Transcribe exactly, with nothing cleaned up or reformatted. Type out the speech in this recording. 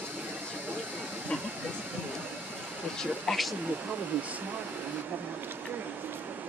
That you're actually, you're probably smarter and you have more experience.